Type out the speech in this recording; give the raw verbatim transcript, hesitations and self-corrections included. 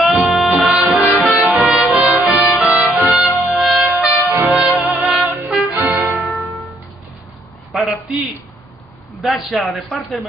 Para ti, Dasha, de parte de